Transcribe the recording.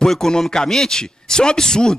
Economicamente, isso é um absurdo.